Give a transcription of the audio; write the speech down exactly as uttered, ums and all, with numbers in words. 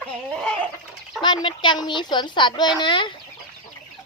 บ้านมัดจังมีสวนสัตว์ด้วยนะ